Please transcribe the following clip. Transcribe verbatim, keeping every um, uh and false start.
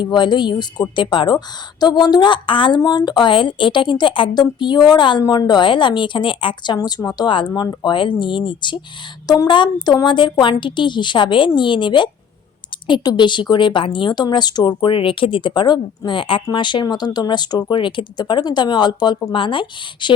অয়েলও use করতে পারো। তো বন্ধুরা, আলমন্ড অয়েল, এটা কিন্তু একদম pure almond oil. আমি এখানে এক চামচ মতো আলমন্ড অয়েল নিয়ে নিচ্ছি। তোমরা তোমাদের কোয়ান্টিটি হিসাবে নিয়ে নেবে, একটু বেশি করে বানিয়েও তোমরা স্টোর করে রেখে দিতে পারো। এক মাসের মতন তোমরা স্টোর করে রেখে দিতে পারো, কিন্তু আমি অল্প অল্প বানাই। সে।